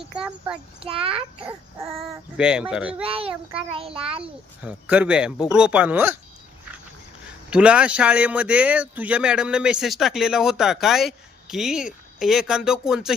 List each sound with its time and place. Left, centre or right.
0.1 s a man's voice: centre
0.8 s a child's voice: right
2.0 s a man's voice: centre
3.0 s a child's voice: right
4.6 s a man's voice: centre
7.5 s a man's voice: centre